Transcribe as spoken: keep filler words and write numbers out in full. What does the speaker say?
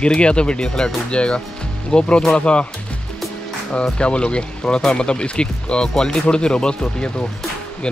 गिर गया तो फिर D S L R टूट जाएगा। गोप्रो थोड़ा सा आ, क्या बोलोगे, थोड़ा सा मतलब इसकी क्वालिटी थोड़ी सी रोबस्ट होती है तो।